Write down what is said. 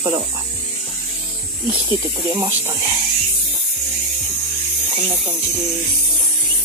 から生きててくれましたね。こんな感じです。